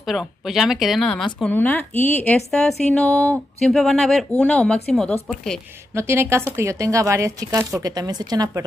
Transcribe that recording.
Pero pues ya me quedé nada más con una. Y esta sí no, siempre van a ver una o máximo dos, porque no tiene caso que yo tenga varias, chicas, porque también se echan a perder.